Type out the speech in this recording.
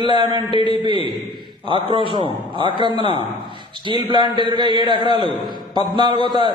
TDP ఆక్రోశం, ఆక్రందన. Steel plant ఎదురుగా 7 ఎకరాలు 14వ.